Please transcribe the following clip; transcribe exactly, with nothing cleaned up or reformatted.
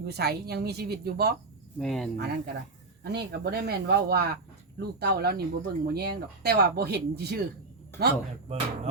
อยู่ไสยังมีชีวิตอยู่บ่ แม่น อันนั้นก็ได้ อันนี้ก็บ่ได้แม่นว่าว่าลูกเต้าแล้วนี่บ่เบิ่งบ่แยงดอก แต่ว่าบ่เห็นซื่อๆเนาะ อยากเบิ่งเนาะ.